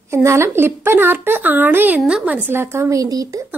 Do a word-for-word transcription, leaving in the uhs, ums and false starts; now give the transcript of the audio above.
എന്നാലും ലിപ്പൻ ആർട്ട് ആണ് എന്ന് മനസ്സിലാക്കാൻ വേണ്ടിയിട്ട്.